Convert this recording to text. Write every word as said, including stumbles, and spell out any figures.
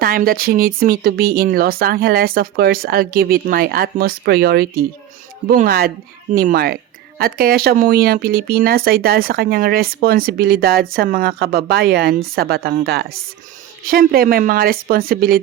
Time that she needs me to be in Los Angeles, of course, I'll give it my utmost priority. Bungad ni Mark. At kaya siya umuwi ng Pilipinas ay dahil sa kanyang responsibilidad sa mga kababayan sa Batangas. Siyempre, may mga responsibilidad.